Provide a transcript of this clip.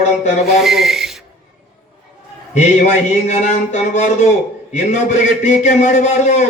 ಅಂತ ಅನಬಾರ್ದು, ಇವ ಹಿಂಗನ ಅಂತ ಅನ್ಬಾರ್ದು, ಇನ್ನೊಬ್ಬರಿಗೆ ಟೀಕೆ ಮಾಡಬಾರ್ದು.